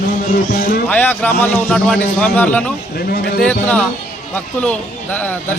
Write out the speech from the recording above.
ఆయా గ్రామాల్లో ఉన్నటువంటి స్వామివార్లను పెద్ద ఎత్తున భక్తులు.